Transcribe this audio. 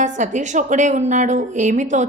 సతీష్ ఒక్కడే ఉన్నాడు. ఏమీ.